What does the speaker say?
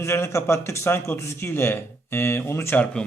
Üzerini kapattık. Sanki 32 ile 10'u çarpıyormuş.